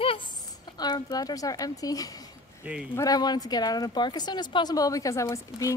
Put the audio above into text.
Yes, our bladders are empty. Yay. But I wanted to get out of the park as soon as possible because I was being